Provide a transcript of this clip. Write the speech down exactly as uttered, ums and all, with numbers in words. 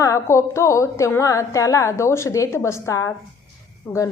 कोपतो तेव्हा त्याला दोष देत बसतात. गण.